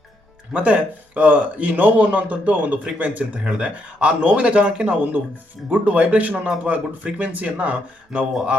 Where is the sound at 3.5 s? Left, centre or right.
Centre.